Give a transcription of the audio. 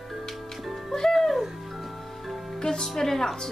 Woohoo! Go spit it out.